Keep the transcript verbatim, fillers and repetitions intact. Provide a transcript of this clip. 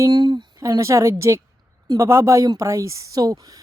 Ano siya, reject. Bababa yung price. So,